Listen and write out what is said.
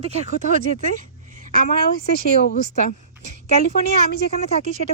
থেকে আর কোথাও যেতে। আমার হচ্ছে সেই অবস্থা। ক্যালিফোর্নিয়া আমি যেখানে থাকি সেটা।